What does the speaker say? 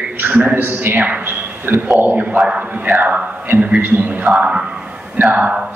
Tremendous damage to the quality of life that we have in the regional economy. Now,